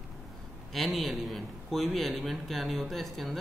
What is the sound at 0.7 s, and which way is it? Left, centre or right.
A man's voice, centre.